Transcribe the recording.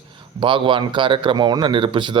ಭಾಗವಾನ್ ಕಾರ್ಯಕ್ರಮವನ್ನು ನಿರೂಪಿಸಿದರು.